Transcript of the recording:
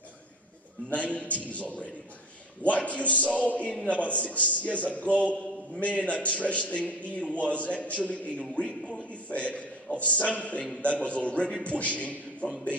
90s already. What you saw in about 6 years ago, men are trash thing, it was actually a ripple effect of something that was already pushing from the